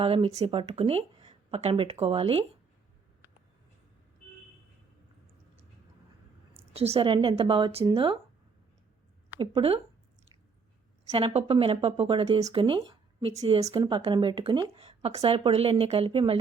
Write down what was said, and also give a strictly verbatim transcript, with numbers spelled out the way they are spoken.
బాగా మిక్సీ పట్టుకుని పక్కన పెట్టుకోవాలి. చూసారండి ఎంత బాగా వచ్చిందో. ఇప్పుడు శనగపప్పు మినపప్పు కూడా తీసుకుని మిక్సీ చేసుకుని పక్కన పెట్టుకుని ఒకసారి పొడులు అన్నీ కలిపి మళ్ళీ.